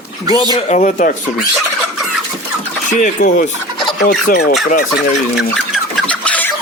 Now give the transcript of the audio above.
Добре, але так собі. Ще якогось оцього красення візьмемо.